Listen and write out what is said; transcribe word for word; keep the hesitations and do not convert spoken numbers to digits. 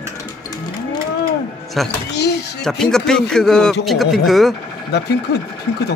자, 자 핑크 핑크 그 핑크 핑크. 나 핑크 핑크.